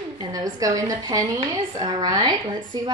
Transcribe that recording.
And those go in the pennies. All right, let's see what